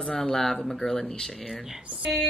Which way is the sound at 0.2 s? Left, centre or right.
Centre.